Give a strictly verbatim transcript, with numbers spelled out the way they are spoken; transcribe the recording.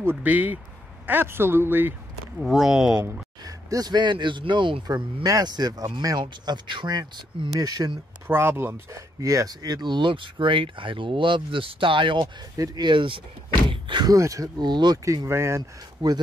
Would be absolutely wrong. This van is known for massive amounts of transmission problems. Yes, it looks great. I love the style. It is a good looking van with